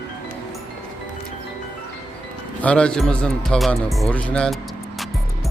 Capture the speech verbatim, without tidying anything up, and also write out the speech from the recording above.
Aracımızın tavanı orijinal.